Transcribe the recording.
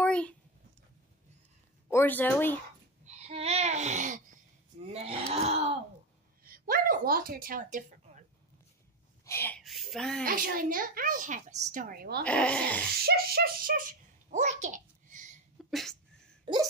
Or Zoe? No. Why don't Walter tell a different one? Fine. Actually, no, I have a story, Walter. Shush, shush, shush. Lick it. This